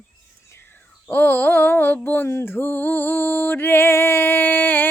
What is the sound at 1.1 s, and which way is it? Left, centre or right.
Music, left.